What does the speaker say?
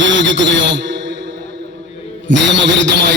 ഉപയോഗിക്കുകയോ നിയമവിരുദ്ധമായി.